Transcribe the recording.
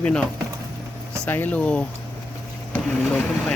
พี่น้อง ไซส์โล 1 โลขึ้นไป